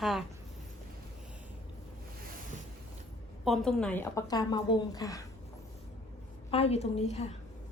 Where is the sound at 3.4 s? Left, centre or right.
Centre.